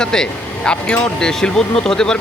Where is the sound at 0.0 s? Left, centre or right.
Centre.